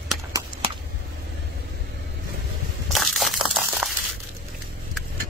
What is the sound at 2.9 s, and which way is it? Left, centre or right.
Crumpling, centre.